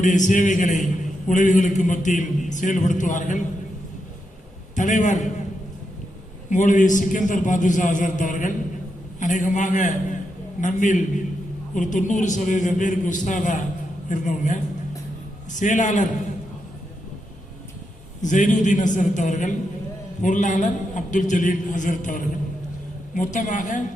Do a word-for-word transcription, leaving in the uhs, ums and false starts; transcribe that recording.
சேவைகளை உதவிகளுக்கு மத்தியில் செயல்படுத்துவார்கள். தலைவர் மௌலவி சிக்கந்தர் பாதுஷா ஹசரத் அவர்கள் அநேகமாக நம்மில் ஒரு தொண்ணூறு சதவீதம் பேருக்கு உஸ்தாதா இருந்தவங்க. செயலாளர் ஜைனுதீன் ஹசரத் அவர்கள், பொருளாளர் அப்துல் ஜலீல் ஹசரத் அவர்கள். மொத்தமாக.